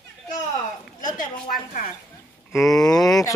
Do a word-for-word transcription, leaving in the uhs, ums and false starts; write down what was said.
ก็แล้วแต่บางวันค่ะ อืม